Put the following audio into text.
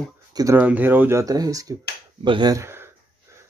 कितना अंधेरा हो जाता है इसके बगैर।